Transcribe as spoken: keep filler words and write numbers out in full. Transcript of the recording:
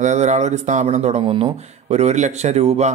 അതായത് ഒരാളൊരു സ്ഥാപനം തുടങ്ങുന്നു, ഒരു ഒരു ലക്ഷം രൂപ.